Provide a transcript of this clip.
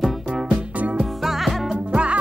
To find the